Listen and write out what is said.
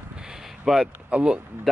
But